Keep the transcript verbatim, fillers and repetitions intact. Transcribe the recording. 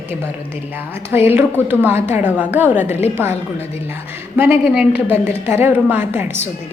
ಬರೋದಿಲ್ಲ, ಅಥವಾ ಎಲ್ಲರೂ ಕೂತು ಮಾತಾಡೋವಾಗ ಅವರು ಅದರಲ್ಲಿ ಪಾಲ್ಗೊಳ್ಳೋದಿಲ್ಲ. ಮನೆಗೆ ನೆಂಟರು ಬಂದಿರ್ತಾರೆ, ಅವರು ಮಾತಾಡಿಸೋದಿಲ್ಲ.